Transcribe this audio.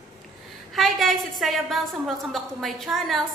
Hi guys, it's Saya Bells and welcome back to my channel.